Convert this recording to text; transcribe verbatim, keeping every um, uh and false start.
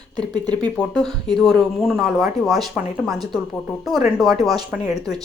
திருப்பி திருப்பி போட்டு இது ஒரு மூணு நாலு வாட்டி வாஷ் பண்ணிவிட்டு மஞ்சத்தூள் போட்டு விட்டு ஒரு ரெண்டு வாட்டி வாஷ் பண்ணி எடுத்து வச்சு.